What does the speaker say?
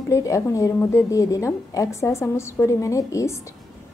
এখন এর মধ্যে দিয়ে দিলাম 1 চা চামচ পরিমাণের ইস্ট।